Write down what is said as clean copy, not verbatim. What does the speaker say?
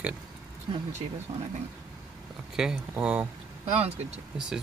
Good. That's the cheapest one, I think. Okay, well, That one's good too. This is.